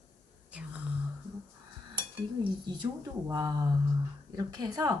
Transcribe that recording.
이거 이 정도, 와, 이렇게 해서.